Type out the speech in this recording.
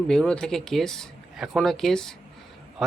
বেরোনো থেকে কেস, এখনও কেস।